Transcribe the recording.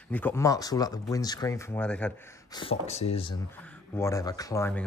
And you've got marks all up the windscreen from where they've had foxes and whatever climbing.